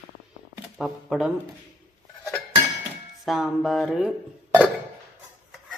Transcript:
പപ്പടം, sambar.